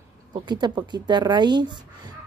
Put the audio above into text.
Poquita a poquita raíz.